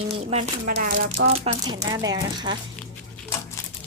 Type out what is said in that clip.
Mini bun ธรรมดาแล้วก็ปังแผ่นหน้าแบวนะคะ